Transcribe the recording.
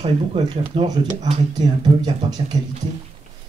Travaille beaucoup avec l'AFNOR, je dis arrêtez un peu, il n'y a pas que la qualité.